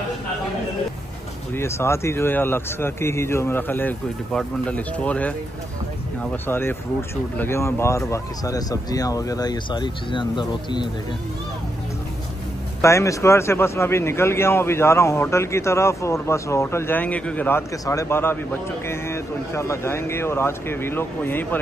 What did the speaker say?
और ये साथ ही जो है अल-अक्सा की ही जो मेरा ख्याल है कोई डिपार्टमेंटल स्टोर है। यहाँ पर सारे फ्रूट शूट लगे हुए हैं बाहर, बाकी सारे सब्जियाँ वगैरह ये सारी चीज़ें अंदर होती हैं। देखें टाइम स्क्वायर से बस मैं अभी निकल गया हूँ, अभी जा रहा हूँ होटल की तरफ और बस होटल जाएंगे क्योंकि रात के 12:30 अभी बज चुके हैं, तो इंशाल्लाह जाएंगे। और आज के वीलॉग को यहीं पर।